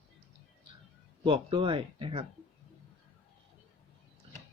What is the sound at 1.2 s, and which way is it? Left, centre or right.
Speech, centre.